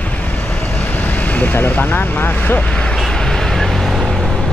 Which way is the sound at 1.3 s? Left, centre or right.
Left.